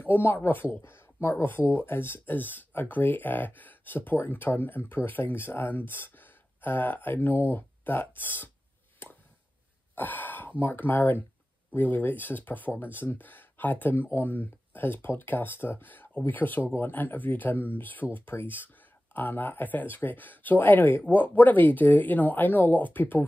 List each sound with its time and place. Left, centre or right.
0.0 s speech: left
9.9 s speech: left